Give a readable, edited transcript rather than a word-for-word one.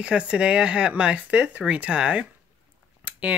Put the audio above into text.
Because today I had my fifth retie.